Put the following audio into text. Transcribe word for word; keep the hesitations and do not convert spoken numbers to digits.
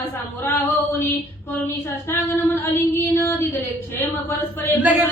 सामोरा होऊनी करुणी साष्टांग नमन अलिंगीन दिदले क्षेम परस्परे. लगेच.